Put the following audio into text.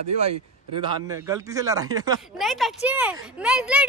दी भाई रिधान ने गलती से लड़ाई है। नहीं सच्ची में मैं इसलिए।